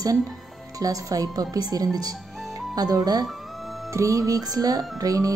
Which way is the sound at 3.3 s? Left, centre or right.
Centre.